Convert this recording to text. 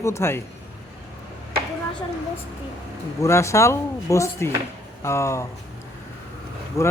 কোথায়? ঘোড়াশাল বস্তি। ঘোড়াশাল বস্তি। ও।